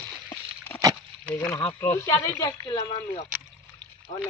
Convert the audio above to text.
এখানে হাফ দেখছিলাম আমিও।